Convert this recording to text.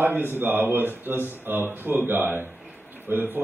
5 years ago, I was just a poor guy with a